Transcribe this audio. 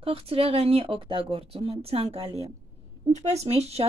Քաղցրեղենի օգտագործումը ցանկալի է։ Ինչպես միշտ, շատ